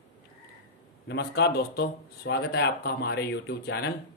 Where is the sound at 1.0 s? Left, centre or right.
Left.